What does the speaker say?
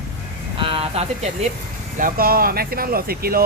37 ลิตร แล้วก็ maximum load 10 กิโล